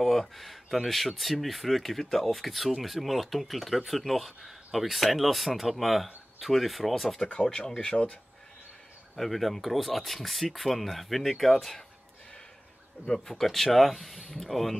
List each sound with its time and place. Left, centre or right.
0.0 s speech: centre
7.3 s speech: centre
9.1 s speech: centre
13.3 s speech: centre